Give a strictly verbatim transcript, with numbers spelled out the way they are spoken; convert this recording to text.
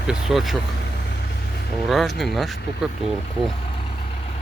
Пісочок овражний на штукатурку.